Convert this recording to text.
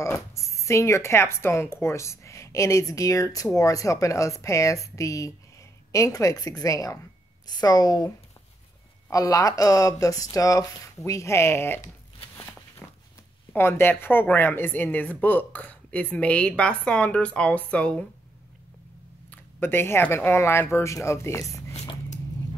Senior capstone course, and it's geared towards helping us pass the NCLEX exam. So a lot of the stuff we had on that program is in this book. It's made by Saunders also, but they have an online version of this.